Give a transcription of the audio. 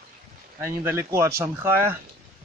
А недалеко от Шанхая.